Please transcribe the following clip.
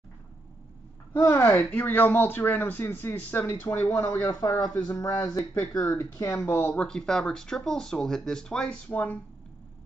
All right, here we go. Multi-random CNC 7021. All we got to fire off is Mrazek, Pickard, Campbell, Rookie Fabrics triple. So we'll hit this twice. 1,